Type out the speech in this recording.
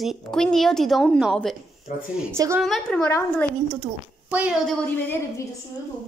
Quindi io ti do un 9. Grazie mille. Secondo me il primo round l'hai vinto tu. Poi lo devo rivedere il video su YouTube.